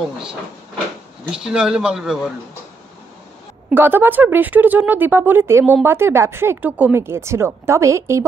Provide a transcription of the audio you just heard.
কম হয়েছে, বৃষ্টি না হলে মালের ব্যবহার হইব। গত বছর বৃষ্টির জন্য দীপাবলিতে মোমবাতির ব্যবসা একটু কমে গিয়েছিল, তবে এই